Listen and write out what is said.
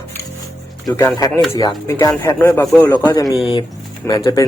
ดูการแพ็คนี่สิครับเป็นการแพ็คด้วย bubble แล้วก็จะมีเหมือนจะเป็น